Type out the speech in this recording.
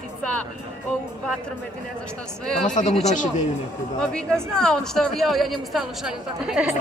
Ovu vatromet i ne znam šta sve. Ama sad da mu daš ideju neku, da. Ma bi da zna on šta, ja njemu stalno šaljem tako neke.